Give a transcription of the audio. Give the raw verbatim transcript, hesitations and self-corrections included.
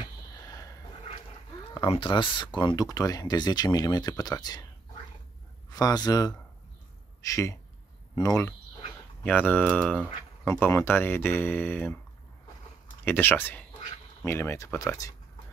Am tras conductori de zece milimetri pătrați. Fază și nul, iar împământarea e de, e de șase milimetri pătrați.